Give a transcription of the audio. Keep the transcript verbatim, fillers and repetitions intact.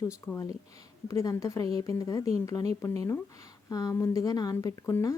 చూసుకోవాలి. ఇప్పుడు ఇదంతా ఫ్రై అయిపోయింది కదా, దీంట్లోనే ఇప్పుడు నేను ముందుగా నానబెట్టుకున్న.